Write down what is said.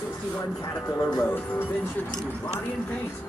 61 Caterpillar Road. Venture 2 Body and Paint.